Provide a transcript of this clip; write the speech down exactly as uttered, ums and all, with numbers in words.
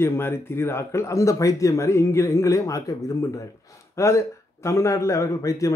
மாதிரி திரிகிற ஆட்கள் அந்த பைத்தியம் மாதிரி எங்கே எங்களையும் ஆக்க விரும்புகின்றார்கள். அதாவது தமிழ்நாட்டில் அவர்கள் பைத்தியம்.